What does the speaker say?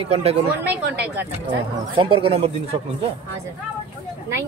Contact गर्नु। फोनमै contact गर्दा हुन्छ। सम्पर्क नम्बर दिन सक्नुहुन्छ? हजुर, 9।